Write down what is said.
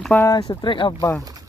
Apa strike apa?